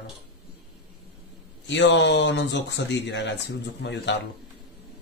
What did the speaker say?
Io non so cosa dirgli, ragazzi, non so come aiutarlo.